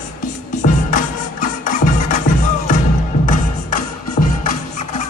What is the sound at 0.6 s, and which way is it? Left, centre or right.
Music, left.